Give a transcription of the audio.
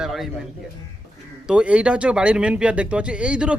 তো এইটা হচ্ছে বাড়ির মেন পেয়ার দেখতে পাচ্ছি। এই দুটো।